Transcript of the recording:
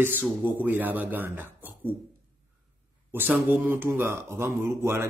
Beesunga okubeera Abaganda. Kwaku osanga omuntu nga oba mulugwala.